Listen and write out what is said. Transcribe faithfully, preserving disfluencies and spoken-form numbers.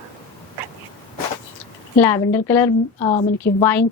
Lavender colour, మనకి wine.